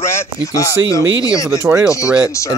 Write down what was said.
You can see medium for the tornado threat, and